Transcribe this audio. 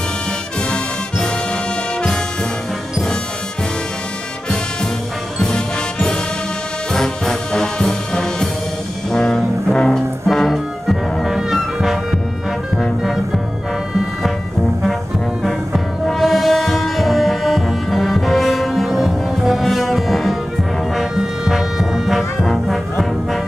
(no speech)